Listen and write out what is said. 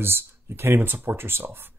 You can't even support yourself.